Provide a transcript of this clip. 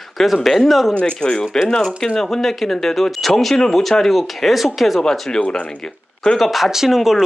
그래서 맨날 혼내켜요. 맨날 혼내키는데도 정신을 못 차리고 계속해서 받치려고 하는 게. 그러니까 받치는 걸로.